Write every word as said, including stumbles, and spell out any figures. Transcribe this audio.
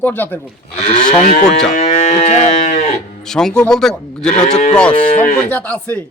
জাতের গরু। আচ্ছা, শঙ্কর জাত। এটা শঙ্কর বলতে যেটা হচ্ছে ক্রস। শঙ্কর জাত আছে।